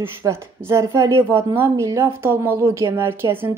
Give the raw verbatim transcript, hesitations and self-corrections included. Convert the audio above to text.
Rüşvət. Zərifə Əliyeva adına Milli Oftalmologiya Mərkəzində.